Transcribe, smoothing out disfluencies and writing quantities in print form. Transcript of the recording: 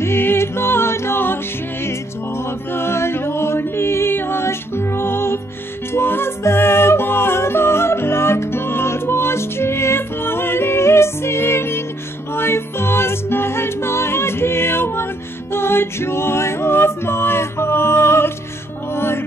The dark shades of the lonely ash Grove. 'Twas there while the blackbird was cheerfully singing, I first met my dear one, the joy of my heart.